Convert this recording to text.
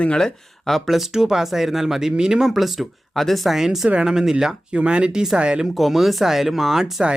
നിങ്ങൾ +2 പാസ്സായിരുന്നാൽ മതി. മിനിമം +2. അത് സയൻസ് വേണമെന്നില്ല, ഹ്യൂമാനിറ്റീസ് ആയാലും കൊമേഴ്സ് ആയാലും ആർട്സ്.